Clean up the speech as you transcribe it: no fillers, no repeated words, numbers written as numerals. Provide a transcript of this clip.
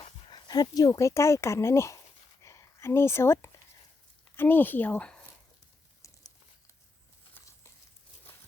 เห็ดอยู่ใกล้ๆ กันนะนี่ อันนี้สด อันนี้เหี่ยว